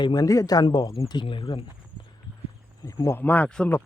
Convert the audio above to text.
เหมือนที่อาจารย์บอกจริงๆเลยเพื่อน นี่เหมาะมากสำหรับ